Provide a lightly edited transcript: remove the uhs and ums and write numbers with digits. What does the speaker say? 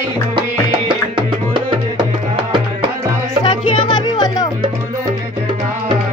सखियों का भी बोलो।